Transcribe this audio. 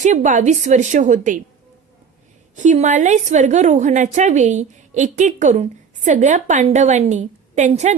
22 वर्ष होते. हिमालय स्वर्गारोहणाच्या वेळी एक एक करून सगळ्या पांडवांनी त्यांच्या